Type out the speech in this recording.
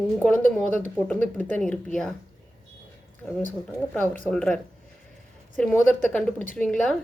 உன் குழந்தை மோதிரத்தை போட்டிருந்து இப்படித்தான் இருப்பியா அப்படின்னு சொல்கிறாங்க. அப்புறம் அவர் சொல்கிறார், சரி மோதிரத்தை கண்டுபிடிச்சிருவீங்களா?